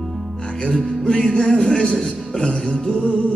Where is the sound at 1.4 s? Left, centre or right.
Centre.